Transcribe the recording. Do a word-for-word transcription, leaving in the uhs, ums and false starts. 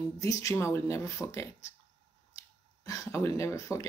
This dream I will never forget. I will never forget.